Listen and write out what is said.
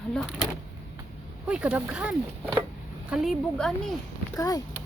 Hala. Hoy, kadaghan. Kalibog ani. Kay.